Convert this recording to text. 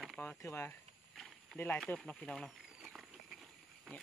ກໍຖືວ່າໄດ້ຫຼາຍເຕີບເນາະພີ່ນ້ອງເນາະ. ນີ້.